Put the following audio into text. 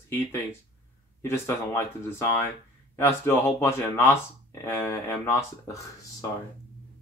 He thinks he just doesn't like the design. He has to do a whole bunch of sorry.